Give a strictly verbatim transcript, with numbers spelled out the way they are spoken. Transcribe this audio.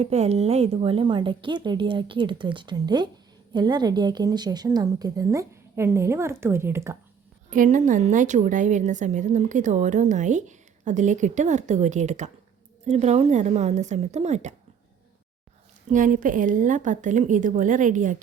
ഇപ്പോൾ എല്ലാം ഇതുപോലെ മടക്കി റെഡിയാക്കി എടുത്ത് വെച്ചിട്ടുണ്ട്. എല്ലാം റെഡിയാക്കിയതിന് ശേഷം നമുക്കിതൊന്ന് എണ്ണയിൽ വറുത്ത് കോരിയെടുക്കാം. എണ്ണ നന്നായി ചൂടായി വരുന്ന സമയത്ത് നമുക്കിത് ഓരോന്നായി അതിലേക്കിട്ട് വറുത്ത് കോരിയെടുക്കാം. ഒരു ബ്രൗൺ നിറമാവുന്ന സമയത്ത് മാറ്റാം. ഞാനിപ്പോൾ എല്ലാ പത്തലും ഇതുപോലെ റെഡിയാക്കി.